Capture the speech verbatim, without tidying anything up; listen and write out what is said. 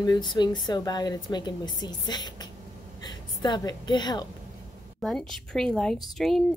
Mood swings so bad it's making me seasick. Stop it. Get help. Lunch pre-live stream.